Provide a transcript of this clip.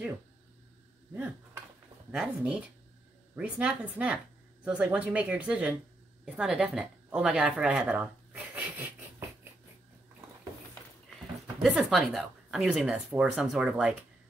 Too. Yeah. That is neat. Resnap and snap. So it's like once you make your decision, it's not a definite. Oh my god, I forgot I had that on. This is funny though. I'm using this for some sort of like